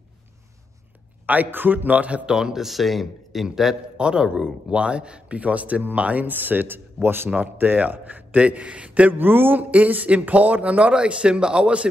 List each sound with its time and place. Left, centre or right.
1.2 s a man's voice: right
2.2 s a man's voice: centre
3.9 s a man's voice: centre; by 7.2 s right
7.5 s a man's voice: right
9.1 s a man's voice: right